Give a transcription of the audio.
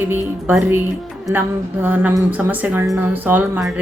ಬರ್ರಿ, ನಮ್ಮ ನಮ್ಮ ಸಮಸ್ಯೆಗಳನ್ನ ಸಾಲ್ವ್ ಮಾಡಿರಿ.